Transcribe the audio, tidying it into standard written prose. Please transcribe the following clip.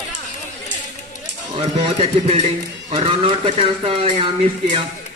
और बहुत अच्छी फील्डिंग और रन आउट का चांस था, यहाँ मिस किया।